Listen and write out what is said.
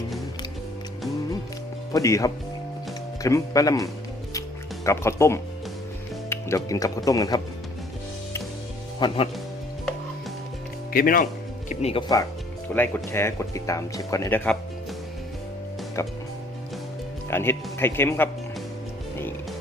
พอดีครับ เค็มแป้ม กับข้าวต้ม เดี๋ยวกินกับข้าวต้มกันครับ ฮอตฮอต โอเคพี่น้อง คลิปนี้ก็ฝากกดไลค์กดแชร์กดติดตามเชฟก่อนด้วยครับ กับ การเฮ็ดไข่เค็มครับ นี่